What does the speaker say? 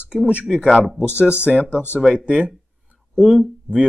Que multiplicado por 60, você vai ter 1,5.